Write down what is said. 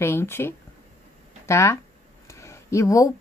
Frente, tá? E vou